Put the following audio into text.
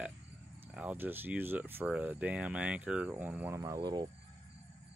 I'll just use it for a damn anchor on one of my little